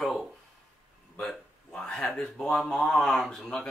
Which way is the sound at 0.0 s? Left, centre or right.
Centre.